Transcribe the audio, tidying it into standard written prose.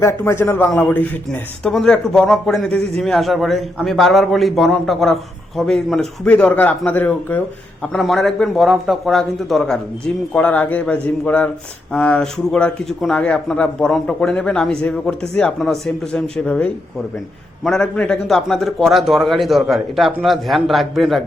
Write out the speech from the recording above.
Back to my channel Bangla body fitness. তো বন্ধুরা, একটু ওয়ার্ম আপ করে নিতেছি জিমে আসার পরে। আমি বারবার বলি, ওয়ার্ম আপটা করা খুবই মানে খুবই দরকার আপনাদেরকেও। আপনারা মনে রাখবেন, ওয়ার্ম আপটা করা কিন্তু দরকার। জিম করার আগে বা জিম করার শুরু করার কিছুক্ষণ আগে আপনারা ওয়ার্ম আপটা করে নেবেন। আমি যেভাবে করতেছি, আপনারা same to same সেভাবেই করবেন। মনে রাখবেন, এটা কিন্তু আপনাদের করা দরকারই দরকার। এটা আপনারা ধ্যান রাখবেন।